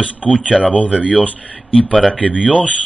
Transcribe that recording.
Escucha la voz de Dios y para que Dios